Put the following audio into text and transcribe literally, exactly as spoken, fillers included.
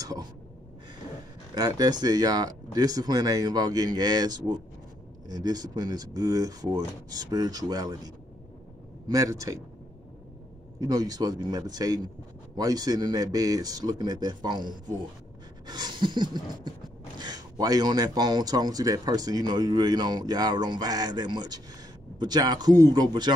So that, that's it, y'all. Discipline ain't about getting your ass whooped. And discipline is good for spirituality. Meditate. You know you're supposed to be meditating. Why you sitting in that bed looking at that phone for? Why you on that phone talking to that person you know you really don't, y'all don't vibe that much. But y'all cool though, but y'all